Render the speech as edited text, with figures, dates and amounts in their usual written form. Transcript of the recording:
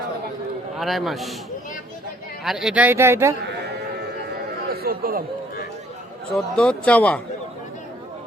2.5 মাস। আর এটা এটা এটা 14 চাওয়া।